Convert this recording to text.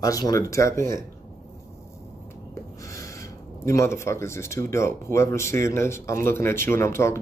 I just wanted to tap in. You motherfuckers is too dope. Whoever's seeing this, I'm looking at you and I'm talking.